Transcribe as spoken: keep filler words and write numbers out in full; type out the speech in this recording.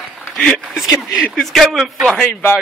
This guy, this guy went flying back.